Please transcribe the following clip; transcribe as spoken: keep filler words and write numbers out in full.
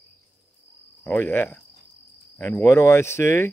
Oh yeah. And what do I see?